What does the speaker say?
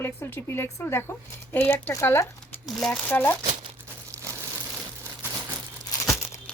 XL, triple XL. দেখো এই একটা colour, black colour.